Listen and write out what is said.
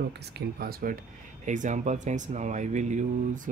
Lock screen password. Example friends, now I will use.